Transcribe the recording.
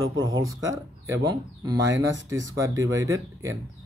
উপর whole square এবং minus T square divided N।